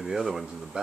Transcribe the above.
The other one's in the back.